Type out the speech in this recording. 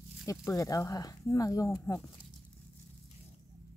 ไปเปิดเอาค่ะ มันมักอยู่หกๆ